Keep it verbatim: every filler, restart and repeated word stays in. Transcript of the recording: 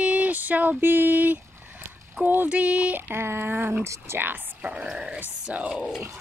Shelby, Goldie, and Jasper. So.